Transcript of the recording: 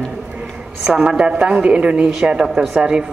Selamat datang di Indonesia, Dr. Zarif.